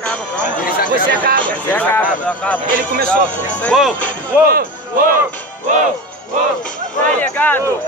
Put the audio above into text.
Você acaba. Você acaba. Ele começou. Uou, uou, uou, uou, uou. Tá ligado?